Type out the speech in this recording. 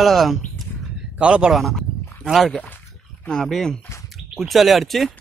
கவலைப்பட வேணாம், நல்லா இருக்கு. நாங்கள் அப்படியே குச்சாலே அடித்து.